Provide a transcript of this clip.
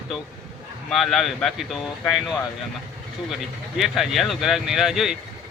તો માલ આવે, બાકી તો કાંઈ ન આવે. આમાં શું કરી બેઠા છીએ, હાલો ગ્રાહકની રાહ જોઈ.